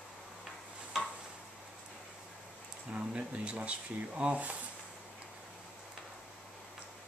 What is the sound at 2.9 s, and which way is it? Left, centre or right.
Speech, right.